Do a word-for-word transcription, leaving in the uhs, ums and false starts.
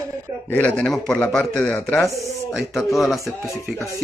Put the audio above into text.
Y ahí la tenemos por la parte de atrás. Ahí está todas las especificaciones.